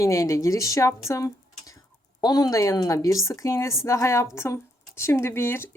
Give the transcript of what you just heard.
İğne ile giriş yaptım. Onun da yanına bir sık iğnesi daha yaptım. Şimdi 1,